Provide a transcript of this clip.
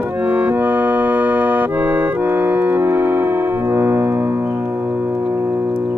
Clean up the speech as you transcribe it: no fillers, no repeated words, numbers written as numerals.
(no speech)